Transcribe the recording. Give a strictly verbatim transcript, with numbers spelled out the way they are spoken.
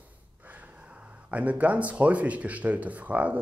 Eine ganz häufig gestellte Frage.